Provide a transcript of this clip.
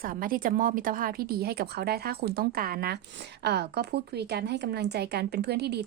สามารถที่จะมอบมิตรภาพที่ดีให้กับเขาได้ถ้าคุณต้องการนะก็พูดคุยกันให้กำลังใจกันเป็นเพื่อนที่ดี